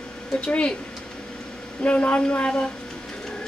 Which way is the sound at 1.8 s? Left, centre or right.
Left.